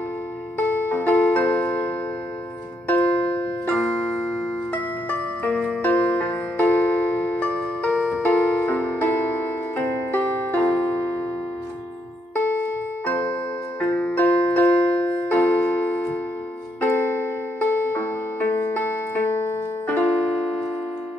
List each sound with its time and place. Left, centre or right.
0.6 s music: left
5.4 s music: left
12.4 s music: left
13.7 s keyboard: left
16.8 s music: left